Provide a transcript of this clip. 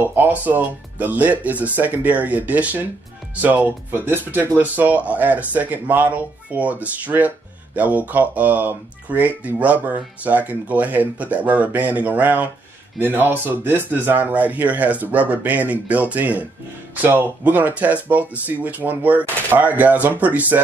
Also, the lip is a secondary addition. So for this particular sole, I'll add a second model for the strip that will create the rubber so I can go ahead and put that rubber banding around. And then also this design right here has the rubber banding built in. So we're gonna test both to see which one works. All right, guys, I'm pretty satisfied.